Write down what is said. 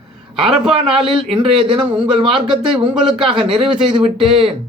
அரபா நாளில் இன்றைய தினம் உங்கள் மார்க்கத்தை உங்களுக்காக நிறைவு செய்து விட்டேன்.